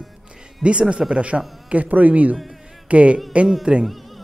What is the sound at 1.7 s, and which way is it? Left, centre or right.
A man's voice, right.